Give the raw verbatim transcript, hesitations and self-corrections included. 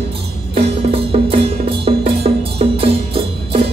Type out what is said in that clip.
(no speech)